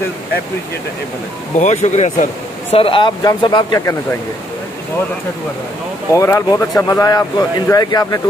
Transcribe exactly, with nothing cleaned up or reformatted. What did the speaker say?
Appreciable है। बहुत शुक्रिया सर। सर आप जाम साहब, आप क्या कहना चाहेंगे? बहुत अच्छा टूर रहा है। ओवरऑल बहुत अच्छा मजा आया आपको, एंजॉय किया आपने।